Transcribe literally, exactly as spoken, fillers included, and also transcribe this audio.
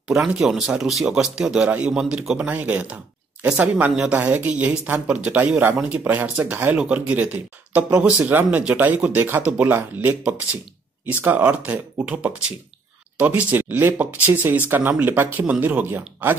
पुराण के अनुसार ऋषि अगस्त्य द्वारा ये मंदिर को बनाया गया था। ऐसा भी मान्यता है कि यही स्थान पर जटायु रावण के प्रहार से घायल होकर गिरे थे। तब प्रभु श्री राम ने जटायु को देखा तो बोला, लेक पक्षी, इसका अर्थ है उठो पक्षी। तभी से ले पक्षी से इसका नाम लेपाक्षी मंदिर हो गया। आज।